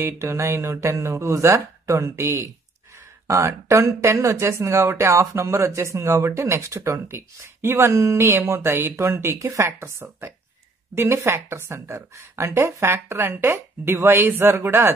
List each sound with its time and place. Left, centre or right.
0.0 s a woman's voice: right